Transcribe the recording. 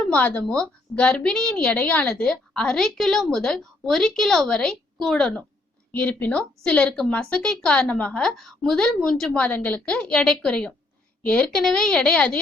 மாதமும் கர்ப்பிணியின் எடையானது 1/2 கிலோ முதல் 1 கிலோ வரை கூடணும். இருப்பினும் சிலருக்கு மசக்கை காரணமாக முதல் 3 மாதங்களுக்கு எடை குறையும். ஏற்கனவே எடை அதிக.